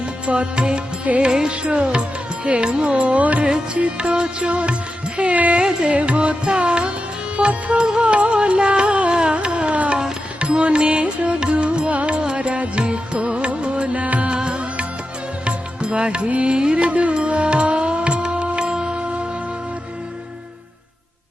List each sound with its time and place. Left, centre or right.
0.3 s music: right
8.1 s music: right
14.3 s music: right